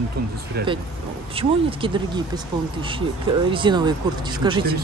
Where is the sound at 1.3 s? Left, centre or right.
Centre.